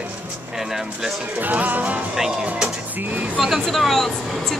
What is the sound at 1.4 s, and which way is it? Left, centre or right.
Music, right.